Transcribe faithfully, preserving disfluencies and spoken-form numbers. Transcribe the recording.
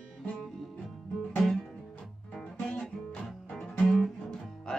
I